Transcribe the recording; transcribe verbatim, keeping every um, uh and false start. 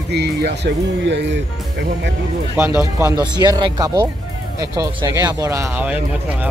Y hace bulla y es más duro. Cuando, cuando cierra el capó, esto se queda por a, a ver, muéstrame.